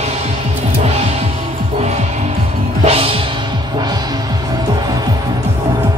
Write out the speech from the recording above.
(no speech)